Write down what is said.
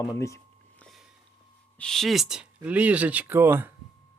Шість ліжечко.